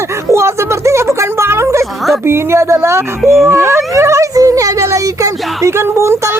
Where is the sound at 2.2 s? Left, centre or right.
Right.